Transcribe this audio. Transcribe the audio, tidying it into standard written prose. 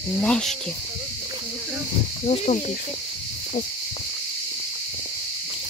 Нарешті. Ну, что он пишет?